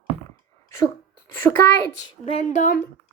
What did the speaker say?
Szukać będą.